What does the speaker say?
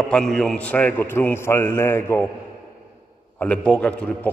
Panującego, triumfalnego, ale Boga, który